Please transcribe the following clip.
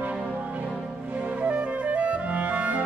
(no speech)